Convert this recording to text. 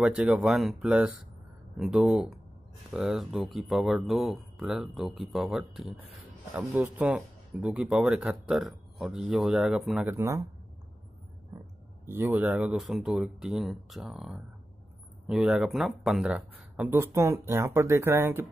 बचेगा 1 plus 2 plus 2 की power 2 plus 2 की पावर 3। अब दोस्तों 2 की पावर 71 और ये हो जाएगा अपना कितना, ये हो जाएगा दोस्तों 2 1 3 4, ये हो जाएगा अपना 15। अब दोस्तों यहाँ पर देख रहे हैं कि